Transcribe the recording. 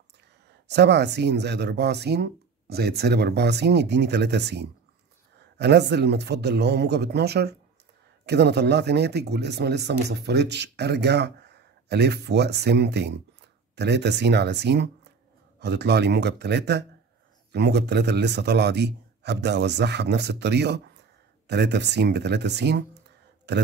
7 س زائد 4 س زائد سالب 4 س يديني 3 س. أنزل المتفضل اللي هو موجب 12. كده أنا طلعت ناتج والقسمة لسه ما صفرتش، أرجع ألف وأقسم تاني. 3 س على س هتطلع لي موجب 3. الموجب 3 اللي لسه طالعة دي هبدأ أوزعها بنفس الطريقة، 3 في س ب 3 س.